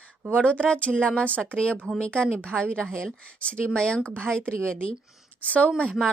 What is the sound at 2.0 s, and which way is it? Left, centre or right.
A woman's voice, left.